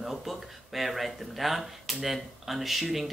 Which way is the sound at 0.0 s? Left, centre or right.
Centre.